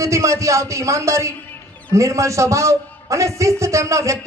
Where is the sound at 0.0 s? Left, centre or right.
Right.